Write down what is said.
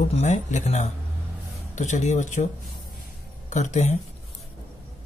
में लिखना। तो चलिए बच्चों करते हैं।